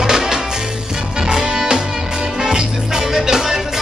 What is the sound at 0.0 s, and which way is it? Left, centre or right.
Music, right.